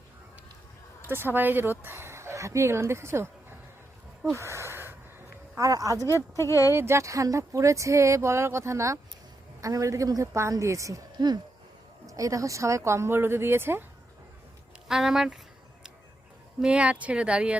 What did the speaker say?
তো সবাই এই যে রোদ হাঁপিয়ে গেলাম, দেখেছো? উফ, আর আজকের থেকে যা ঠান্ডা পড়েছে বলার কথা না। আমি বাড়ি থেকে মুখে পান দিয়েছি। এই দেখো সবাই কম্বল রোদে দিয়েছে, আর আমার মেয়ে আর ছেলে দাঁড়িয়ে।